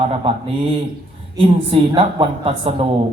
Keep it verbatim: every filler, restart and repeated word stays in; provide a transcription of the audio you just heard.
รบัดนี้ อินทรีนวันตัสโน